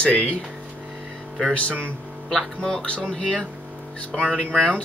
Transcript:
See, there are some black marks on here, spiralling round.